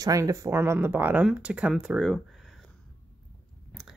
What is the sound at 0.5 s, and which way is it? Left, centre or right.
Speech, right.